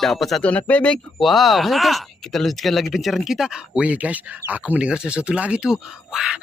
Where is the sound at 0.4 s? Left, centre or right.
Left.